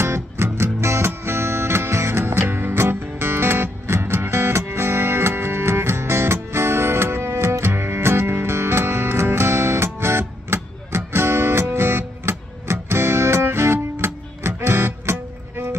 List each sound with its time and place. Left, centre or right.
0.0 s music: right